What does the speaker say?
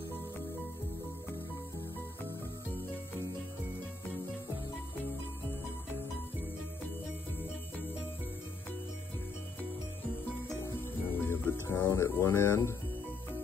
Now we have the town at one end.